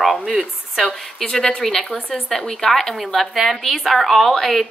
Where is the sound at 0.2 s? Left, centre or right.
Centre.